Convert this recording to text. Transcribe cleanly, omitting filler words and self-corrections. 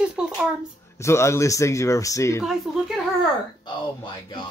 She has both arms. It's one of the ugliest things you've ever seen. You guys, look at her. Oh my god.